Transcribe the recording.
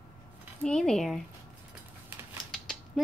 Hey there.